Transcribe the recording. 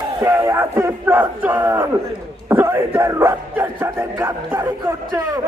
আসিফ নজরুল শহীদের রক্তের সাথে গাদ্দারি করছে।